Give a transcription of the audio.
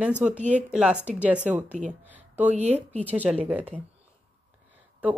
होती है, एक इलास्टिक जैसे होती है, तो ये पीछे चले गए थे। तो।